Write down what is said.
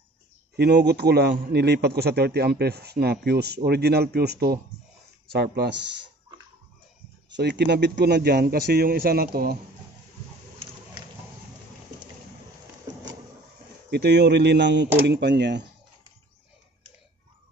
Hinugot ko lang, nilipat ko sa 30 amperes na fuse. Original fuse to, surplus. So ikinabit ko na dyan kasi yung isa na to, ito yung relay ng cooling pan niya.